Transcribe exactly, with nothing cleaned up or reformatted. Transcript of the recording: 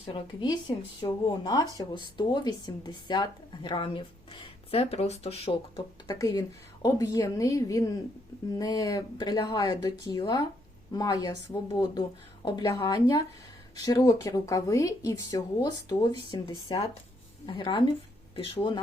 сорок вісім, всього-навсього сто вісімдесят грамів. Це просто шок. Тобто такий він об'ємний, він не прилягає до тіла, має свободу облягання, широкі рукави і всього сто вісімдесят грамів пішло на